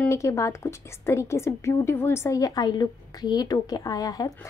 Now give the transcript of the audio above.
करने के बाद कुछ इस तरीके से ब्यूटीफुल सा ये I look create होके आया है।